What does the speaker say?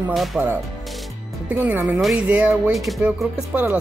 Mamada para... No tengo ni la menor idea, güey, qué pedo. Creo que es para las